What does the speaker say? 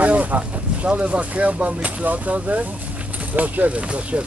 אפשר לבקר במקלט הזה, לשבת, לשבת.